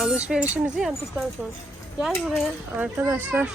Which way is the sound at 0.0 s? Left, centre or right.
Centre.